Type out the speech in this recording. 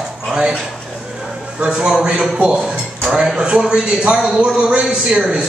All right? Or if you want to read a book, all right? Or if you want to read the entire Lord of the Rings series.